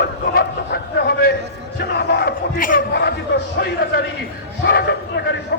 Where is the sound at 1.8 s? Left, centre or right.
Left.